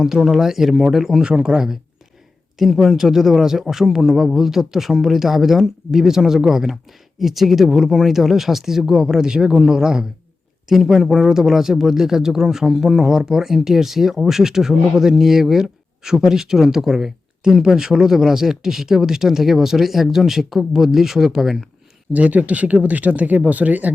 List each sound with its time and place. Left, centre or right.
0.0 s speech: centre
1.2 s speech: right; by 21.7 s centre
22.1 s speech: right